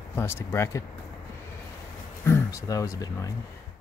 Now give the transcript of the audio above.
plastic bracket. So that was a bit annoying.